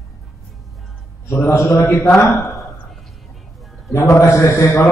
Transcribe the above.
Saudara-saudara kita yang warga Serese, kalau